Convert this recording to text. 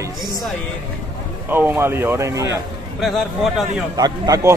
Isso aí. Olha o homem ali, ó, Oreninha. Empresário forte ali, ó. Tá cortando.